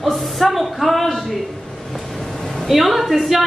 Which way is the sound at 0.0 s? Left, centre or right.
Centre.